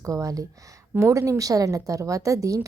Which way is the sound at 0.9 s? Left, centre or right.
Right.